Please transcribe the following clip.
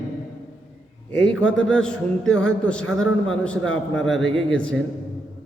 এই কথাটা শুনতে হয়তো সাধারণ মানুষরা আপনারা রেগে গেছেন।